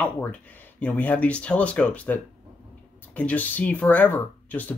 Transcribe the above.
Outward. You know, we have these telescopes that can just see forever, just a